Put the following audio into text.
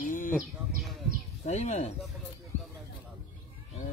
सही में।